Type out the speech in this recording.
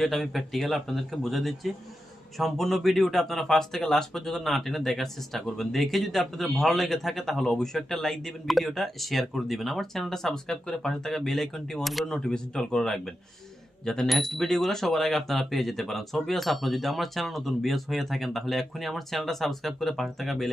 এটা আমি প্র্যাকটিক্যাল আপনাদেরকে বুঝে দিচ্ছি। সম্পূর্ণ ভিডিওটা আপনারা ফার্স্ট থেকে লাস্ট পর্যন্ত না টেনে দেখার চেষ্টা করবেন। দেখে যদি আপনাদের ভালো লেগে থাকে তাহলে অবশ্যই একটা লাইক দিবেন, ভিডিওটা শেয়ার করে দিবেন, আমার চ্যানেলটা সাবস্ক্রাইব করে পাশে থাকা বেল আইকনটি অন করে নোটিফিকেশন অল করে রাখবেন, যাতে নেক্সট ভিডিওগুলো সবার আগে আপনারা পেয়ে যেতে পারেন। সো ভিউয়ার্স, আপনারা যদি আমার চ্যানেল নতুন ভিউয়ার্স হয়ে থাকেন তাহলে এক্ষুনি আমার চ্যানেলটা সাবস্ক্রাইব করে পাশে থাকা বেল